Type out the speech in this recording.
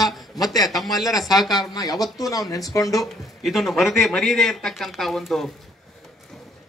ಮತ್ತೆ ತಮ್ಮೆಲ್ಲರ ಸಹಕಾರನ ಯಾವತ್ತೂ ನಾವು ನೆನೆಸ್ಕೊಂಡು ಇದನ್ನು ಮರೆಯದೇ ಇರತಕ್ಕಂಥ ಒಂದು.